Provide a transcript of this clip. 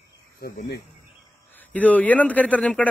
Sir ಬನ್ನಿ. ಇದು ಏನಂತ ಕರೀತಾರೆ ನಿಮ್ಮ ಕಡೆ?